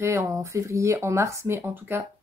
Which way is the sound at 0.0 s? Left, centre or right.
Right.